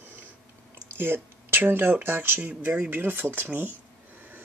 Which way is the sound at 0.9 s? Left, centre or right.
Right.